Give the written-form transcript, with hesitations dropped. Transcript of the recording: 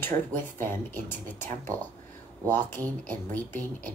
Entered with them into the temple, walking and leaping and